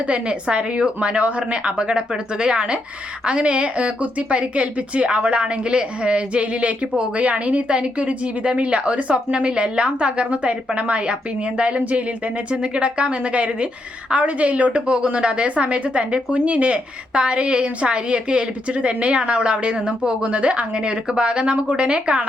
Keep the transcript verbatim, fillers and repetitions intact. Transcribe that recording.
തന്നെ സരയു മനോഹറിനെ അപകടപ്പെടുത്തുകയാണ്. അങ്ങനെ കുത്തി പരിക്കേൽപ്പിച്ച് അവളാണെങ്കിൽ ജയിലിലേക്ക് പോവുകയാണ്. ഇനി തനിക്കൊരു ജീവിതമില്ല, ഒരു സ്വപ്നമില്ല, എല്ലാം തകർന്ന് തരിപ്പണമായി. അപ്പം ഇനി എന്തായാലും ജയിലിൽ തന്നെ ചെന്ന് കിടക്കാമെന്ന് കരുതി അവൾ ജയിലിലോട്ട് പോകുന്നുണ്ട്. അതേ സമയത്ത് തന്റെ കുഞ്ഞിനെ താരയെയും ശാരിയൊക്കെ ഏൽപ്പിച്ചിട്ട് തന്നെയാണ് അവൾ അവിടെ നിന്നും പോകുന്നത്. അങ്ങനെ ഒരു ഭാഗം നമുക്ക് ഉടനെ കാണാം.